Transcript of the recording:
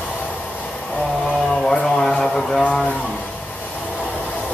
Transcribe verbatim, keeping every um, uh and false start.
Oh, why don't I have a gun?